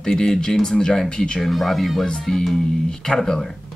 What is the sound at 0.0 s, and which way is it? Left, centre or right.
Speech, centre.